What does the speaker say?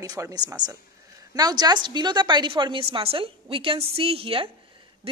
Piriformis muscle. Now just below the piriformis muscle, we can see here.